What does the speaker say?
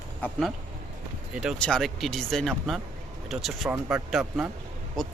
আপনার। এটা হচ্ছে আরেকটি ডিজাইন আপনার, এটা হচ্ছে ফ্রন্ট পার্টটা আপনার।